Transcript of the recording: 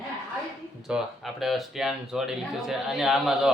જો આપણે સ્ટેન્ડ જોડી લીધું છે અને આમાં જો.